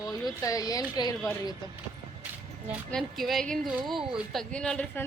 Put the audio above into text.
ಇವತ್ತ ಏನು ಕೇಳಿಲ್ ಬರ್ರಿ. ಇವತ್ತು ನನ್ನ ಕಿವ್ಯಾಗಿಂದು ತೆಗ್ದಿನಲ್ರಿ ಫ್ರೆಂಡ್ಸ್.